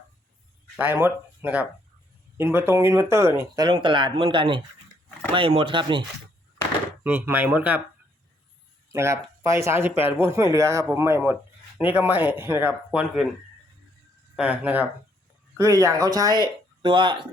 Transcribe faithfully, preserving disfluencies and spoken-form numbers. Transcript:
ตายหมดนะครับ อินเวอร์ตรงอินเวอร์เตอร์นี่แต่ลงตลาดเหมือนกันนี่ ไหม้หมดครับนี่ นี่ไหม้หมดครับ นะครับ ไฟ สามสิบแปด โวลต์ไม่เหลือครับ ผมไหม้หมด นี่ก็ไหม้นะครับควันขึ้น อ่านะครับ คืออย่างเขาใช้ตัว